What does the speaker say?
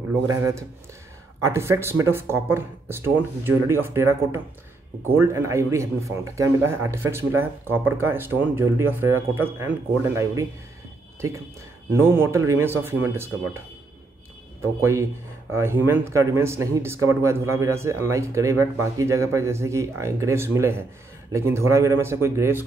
लोग रह रहे थे। Artifacts made of copper, stone, jewellery of terracotta, gold and ivory have been found. क्या मिला है? आर्टिफैक्ट्स मिला है कॉपर का, stone, jewellery of terracotta and gold and ivory, ठीक। No mortal remains of human discovered, तो कोई ह्यूमन का रिमेंस नहीं डिस्कवर्ड हुआ है धोलावीरा से, unlike grave eight बाकी जगह पर जैसे कि ग्रेव्स मिले हैं, लेकिन धोलावीरा में से कोई ग्रेव्स।